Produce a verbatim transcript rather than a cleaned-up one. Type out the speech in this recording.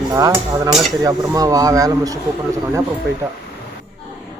அதனால சரி அப்புறமா வா, வேலை முடிச்சுட்டு கூப்பிட்றேன்னு சொன்னோடனே அப்புறம் போயிட்டா.